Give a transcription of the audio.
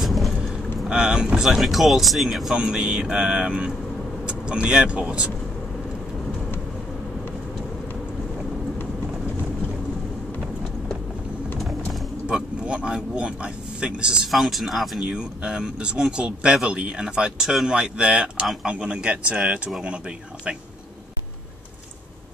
Because I recall seeing it from the airport. But what I want, I think this is Fountain Avenue. There's one called Beverly, and if I turn right there, I'm going to get to where I want to be, I think.